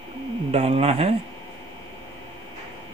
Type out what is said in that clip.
डालना है।